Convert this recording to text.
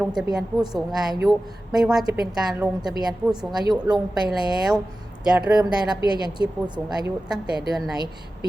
ลงทะเบียนผู้สูงอายุ ไม่ว่าจะเป็นการลงทะเบียนผู้สูงอายุลงไปแล้ว จะเริ่มได้รับเบี้ยยังชีพผู้สูงอายุตั้งแต่เดือนไหน